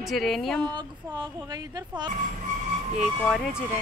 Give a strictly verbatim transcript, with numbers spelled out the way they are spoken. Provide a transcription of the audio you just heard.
Geranium fog fog हो गई इधर, फॉग। ये एक और है।